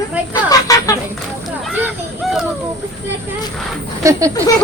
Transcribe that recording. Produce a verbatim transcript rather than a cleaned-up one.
Aray ko. Yun eh, ikaw mag-ubos na ka.